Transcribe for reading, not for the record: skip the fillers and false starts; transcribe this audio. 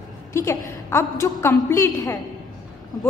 ठीक है, अब जो कंप्लीट है वो।